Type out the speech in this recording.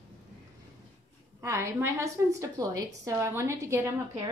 Hi, my husband's deployed, so I wanted to get him a pair